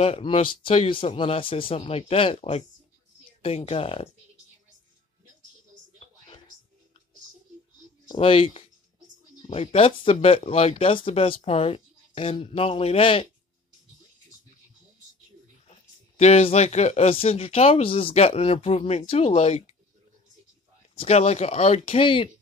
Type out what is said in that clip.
That must tell you something when I say something like that. Like, thank God. Like that's the best part. And not only that, there's like a Central Towers has got an improvement too. Like, it's got like an arcade.